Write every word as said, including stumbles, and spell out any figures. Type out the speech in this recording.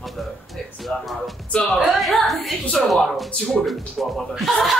またね、ツアー回ろう。ツアー回ろう。そしたらもうあの地方でもここはまた。